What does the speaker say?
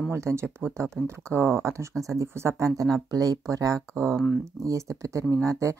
Mult începută, pentru că atunci când s-a difuzat pe Antena Play părea că este pe terminate.